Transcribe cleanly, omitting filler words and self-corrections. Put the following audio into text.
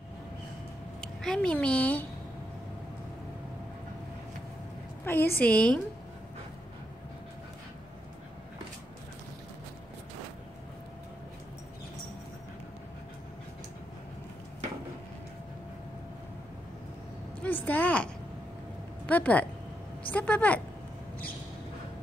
Hi, Mimi. What are you seeing? What's that? Bird, bird. Is that bird, bird?